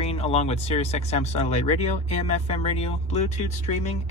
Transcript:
Along with Sirius XM satellite radio, AM/FM radio, Bluetooth streaming,